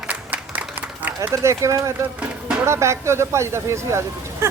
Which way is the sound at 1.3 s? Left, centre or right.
Right.